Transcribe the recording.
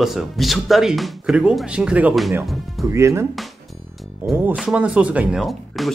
놀랐어요. 미쳤다리. 그리고 싱크대가 보이네요. 그 위에는 오, 수많은 소스가 있네요. 그리고.